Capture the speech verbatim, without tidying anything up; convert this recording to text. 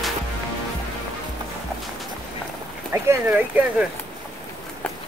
Ahí quédense, ahí quédense.